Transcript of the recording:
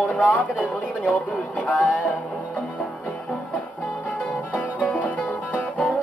Rocket is leaving your blues behind.